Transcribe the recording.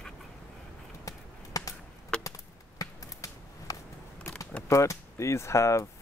But these have